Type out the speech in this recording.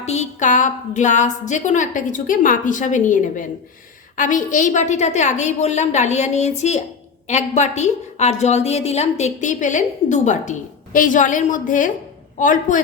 Cup, glass যে কোনো একটা কিছুকে মাপ হিসাবে নিয়ে নেবেন। আমি এই বাটিটাতে আগেই বললাম ডালিয়া নিয়েছি এক বাটি, আর জল দিয়ে দিলাম, দেখতেই পেলেন 2 বাটি। এই জলের মধ্যে অল্প।